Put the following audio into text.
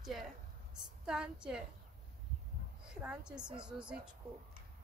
Staňte, chráňte si Zuzičku.